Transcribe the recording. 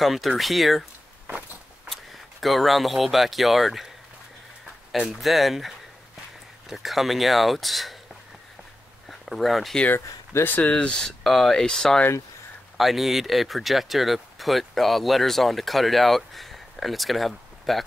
Come through here, go around the whole backyard, and then they're coming out around here. This is a sign. I need a projector to put letters on to cut it out, and it's going to have back.